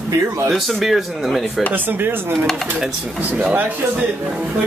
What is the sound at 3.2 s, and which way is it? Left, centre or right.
Speech, right.